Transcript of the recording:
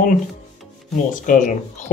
Ну, скажем,